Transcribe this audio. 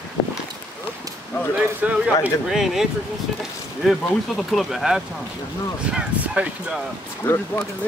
Oh, ladies, we got the grand entrance and shit. Yeah, bro, we supposed to pull up at halftime. No. It's like, nah. I'm just walking.